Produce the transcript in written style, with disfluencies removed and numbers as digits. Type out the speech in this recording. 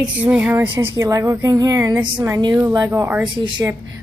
Excuse me, Lego King here, and this is my new Lego RC ship.